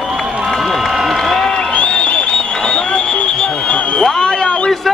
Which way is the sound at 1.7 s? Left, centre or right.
Left.